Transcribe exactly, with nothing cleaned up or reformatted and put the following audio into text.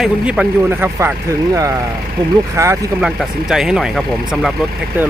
ให้คุณพี่ปัญญูนะครับฝากถึงเอ่อกลุ่มลูกค้าที่กำลังตัดสินใจให้หน่อยครับผมสำหรับรถแทรกเตอร์